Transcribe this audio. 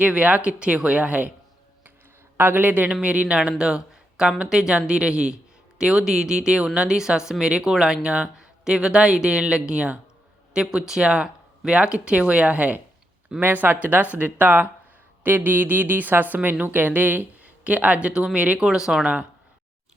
ਕਿ ਵਿਆਹ ਕਿੱਥੇ ਹੋਇਆ ਹੈ। ਅਗਲੇ ਦਿਨ ਮੇਰੀ ਨਣਦ ਕੰਮ 'ਤੇ ਜਾਂਦੀ ਰਹੀ ਤੇ ਉਹ ਦੀਦੀ ਤੇ ਉਹਨਾਂ ਦੀ ਸੱਸ ਮੇਰੇ ਕੋਲ ਆਈਆਂ ਤੇ ਵਧਾਈ ਦੇਣ ਲੱਗੀਆਂ ਤੇ ਪੁੱਛਿਆ, ਵਿਆਹ ਕਿੱਥੇ ਹੋਇਆ ਹੈ? ਮੈਂ ਸੱਚ ਦੱਸ ਦਿੱਤਾ ਤੇ ਦੀਦੀ ਦੀ ਸੱਸ ਮੈਨੂੰ ਕਹਿੰਦੇ ਕਿ ਅੱਜ ਤੂੰ ਮੇਰੇ ਕੋਲ ਸੌਣਾ।